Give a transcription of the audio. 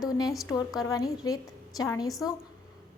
આદુને store કરવાની રીત જાણીશું.